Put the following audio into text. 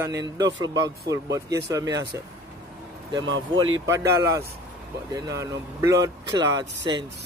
And in duffel bag full, but guess what me I say? Them have whole heap of dollars, but they not no blood clot sense.